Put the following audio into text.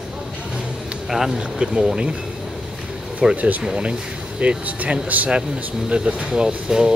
And good morning, for it is morning. It's 10 to 7, it's Monday the 12th